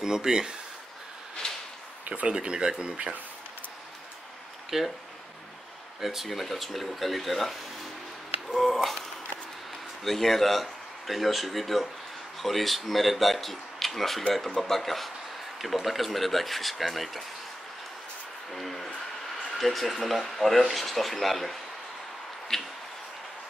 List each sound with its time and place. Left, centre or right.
0.0 s speech: centre
1.4 s a sound: centre
2.2 s speech: right
4.6 s speech: centre
5.9 s speech: centre
8.5 s a sound: centre
10.0 s speech: centre
18.5 s speech: centre
22.5 s a sound: centre